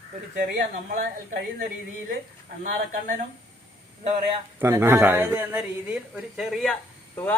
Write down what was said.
ഒരു ചെറിയ നമ്മളെ കഴിയുന്ന രീതിയിൽ അണ്ണാറക്കണ്ണനും എന്താ പറയാ തന്നാലായത് എന്ന രീതിയിൽ ഒരു ചെറിയ തുക.